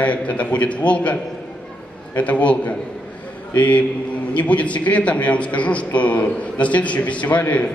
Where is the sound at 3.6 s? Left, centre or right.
Left.